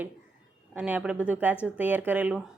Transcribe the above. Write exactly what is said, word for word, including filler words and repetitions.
અને આપણે બધું કાચું તૈયાર કરેલું.